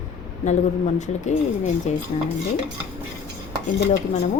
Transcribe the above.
నలుగురు మనుషులకి ఇది నేను చేసినానండి. ఇందులోకి మనము